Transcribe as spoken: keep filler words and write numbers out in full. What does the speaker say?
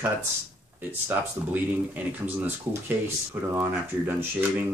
Cuts, it stops the bleeding, and it comes in this cool case. Put it on after you're done shaving.